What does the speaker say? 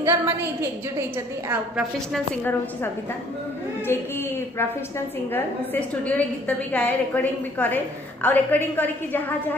Singer ମାନେ ଏଇଠି ଏକଜୁଟ ହେଇଛନ୍ତି। ଆଉ ପ୍ରଫେସନାଲ ସିଙ୍ଗର ହେଉଛି ସବିତା, ଯିଏକି ପ୍ରଫେସନାଲ ସିଙ୍ଗର। ସେ ଷ୍ଟୁଡ଼ିଓରେ ଗୀତ ବି ଗାଏ, ରେକର୍ଡ଼ିଂ ବି କରେ। ଆଉ ରେକର୍ଡ଼ିଂ କରିକି ଯାହା ଯାହା।